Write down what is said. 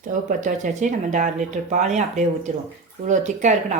Stove பற்ற வச்சாச்சு. நம்ம இந்த 6 லிட்டர் பாலையும் அப்படியே ஊற்றிடுவோம். இவ்வளோ திக்காக இருக்கணும்.